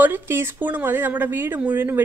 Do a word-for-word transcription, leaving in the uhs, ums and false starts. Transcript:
ഒരു ടീസ്പൂൺ മതി നമ്മുടെ വീട് മുഴുവനും.